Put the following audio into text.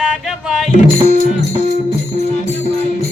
ग बाई.